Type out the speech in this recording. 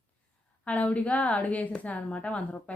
హడావుడిగా అడుగేసేసాను అనమాట. 100 రూపాయలు.